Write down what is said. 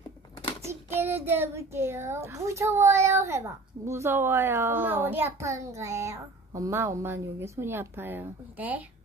집게를 대볼게요. 무서워요 해봐. 무서워요. 엄마 어디 아파한 거예요? 엄마는 여기 손이 아파요. 네.